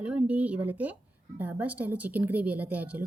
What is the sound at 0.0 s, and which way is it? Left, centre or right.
A woman's voice, centre.